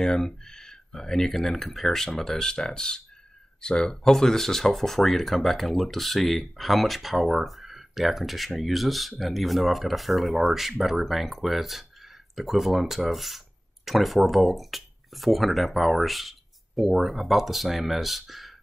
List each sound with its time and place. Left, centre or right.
0.0 s speech: centre